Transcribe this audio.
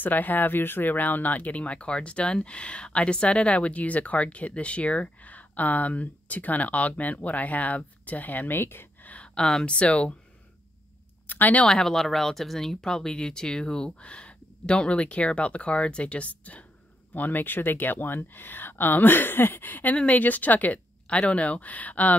That I have usually around not getting my cards done. I decided I would use a card kit this year to kind of augment what I have to handmake. So I know I have a lot of relatives, and you probably do too, who don't really care about the cards. They just want to make sure they get one. And then they just chuck it. I don't know.